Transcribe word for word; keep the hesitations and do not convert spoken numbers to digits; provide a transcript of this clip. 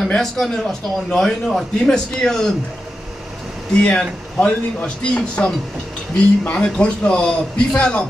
Maskerne og står nøgne og demaskerede. Det er en holdning og stil, som vi mange kunstnere bifalder.